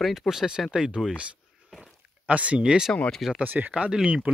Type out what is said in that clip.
prende por 62. Assim, esse é um lote que já está cercado e limpo,